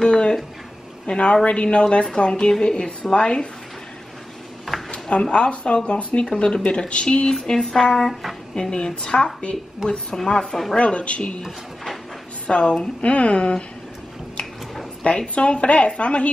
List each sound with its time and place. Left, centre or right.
0.0 s a sound: left
1.0 s a woman's voice: left
4.7 s a sound: centre
5.1 s a woman's voice: left
6.2 s a woman's voice: centre
6.5 s a woman's voice: left
7.4 s a woman's voice: centre
8.1 s speech: centre
8.5 s a woman's voice: centre
10.8 s a woman's voice: left
12.4 s a woman's voice: left
15.0 s a woman's voice: left